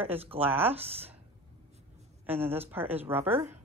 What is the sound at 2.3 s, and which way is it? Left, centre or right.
Speech, centre.